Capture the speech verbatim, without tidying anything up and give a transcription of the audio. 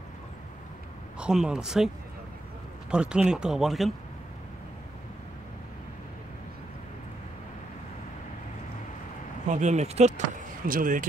Honda Odyssey. Парктроник дагы бар экен. Объем эки төрт, жылы эки.